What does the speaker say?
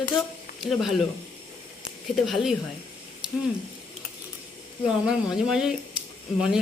তো এটা ভালো, খেতে ভালোই হয়। তো আমার মাঝে মাঝে মনে।